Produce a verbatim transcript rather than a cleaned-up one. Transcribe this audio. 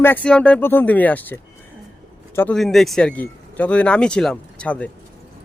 Maximum time প্রথম দিনই আসছে, যতদিন দেখছি আর কি, যতদিন আমি ছিলাম ছাদে।